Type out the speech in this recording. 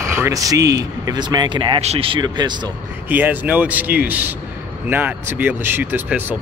We're going to see if this man can actually shoot a pistol. He has no excuse not to be able to shoot this pistol.